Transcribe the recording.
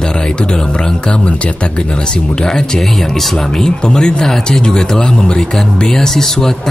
Sementara itu, dalam rangka mencetak generasi muda Aceh yang Islami, pemerintah Aceh juga telah memberikan beasiswa.